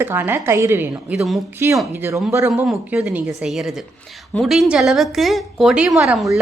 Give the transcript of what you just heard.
கயிறு வேணும். இது முக்கியம், இது ரொம்ப ரொம்ப முக்கியம். இது நீங்கள் செய்கிறது முடிஞ்ச அளவுக்கு கொடிமரம் உள்ள.